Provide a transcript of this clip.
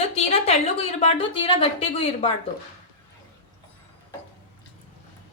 ತೀರಾ ತೆಳ್ಳಗೂ ಇರಬಾರ್ದು, ತೀರಾ ಗಟ್ಟಿಗೂ ಇರಬಾರ್ದು.